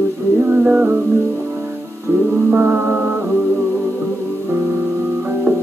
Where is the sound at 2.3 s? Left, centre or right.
Right.